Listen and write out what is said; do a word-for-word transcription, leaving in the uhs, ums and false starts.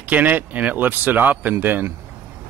In it and it lifts it up and then.